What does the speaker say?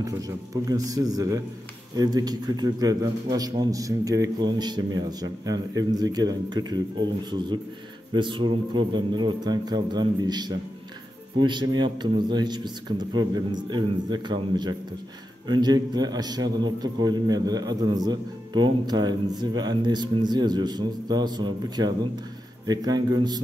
Hocam, bugün sizlere evdeki kötülüklerden ulaşmanız için gerekli olan işlemi yazacağım. Yani evinize gelen kötülük, olumsuzluk ve sorun problemleri ortadan kaldıran bir işlem. Bu işlemi yaptığımızda hiçbir sıkıntı probleminiz evinizde kalmayacaktır. Öncelikle aşağıda nokta koyduğum yerlere adınızı, doğum tarihinizi ve anne isminizi yazıyorsunuz. Daha sonra bu kağıdın ekran görüntüsünü